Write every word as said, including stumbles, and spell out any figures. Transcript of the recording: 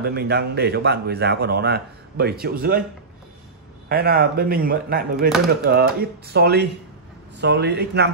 Bên mình đang để cho bạn với giá của nó là bảy triệu rưỡi. Hay là bên mình mới lại mới về thêm được uh, ít Sony Sony X năm.